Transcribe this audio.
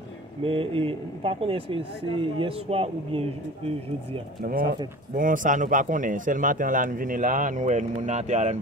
Men nou pa konnen èske se yè swa oubyen jodi a sa fèt. Bon, sa nou pa konnen. Sèl maten an la nou vini la, nou wè nou moun nan atè a la.